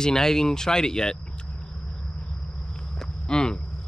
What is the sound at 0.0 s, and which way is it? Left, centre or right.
Speech, centre.